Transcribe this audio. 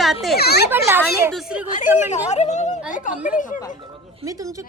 गाते. आणि दुसरी गोष्ट म्हणजे, अरे थांब ना. मी तुमची.